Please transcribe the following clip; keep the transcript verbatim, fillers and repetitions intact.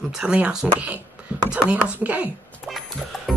I'm telling y'all some game. I'm telling y'all some game.